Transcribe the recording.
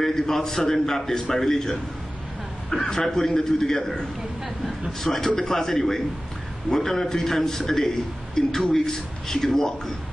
Very devout Southern Baptist by religion. Try putting the two together. So I took the class anyway, worked on her 3 times a day. In 2 weeks, she could walk.